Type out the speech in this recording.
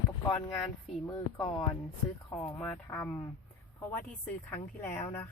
อุปกรณ์งานฝีมือก่อนซื้อของมาทำเพราะว่าที่ซื้อครั้งที่แล้วนะ